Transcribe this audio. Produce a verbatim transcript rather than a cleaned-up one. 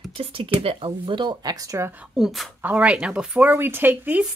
just to give it a little extra oomph. All right, now before we take these